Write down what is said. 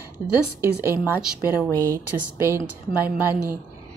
This is a much better way to spend my money.